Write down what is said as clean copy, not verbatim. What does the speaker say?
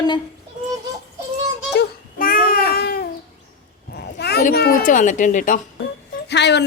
ഒരു പൂച്ച വന്നിട്ടുണ്ട് കേട്ടോ. ഹായ്.